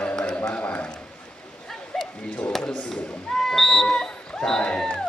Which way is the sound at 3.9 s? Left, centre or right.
Centre.